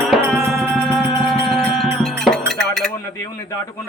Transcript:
దారిలో ఉన్న దేవుణ్ణి దాటుకున్న.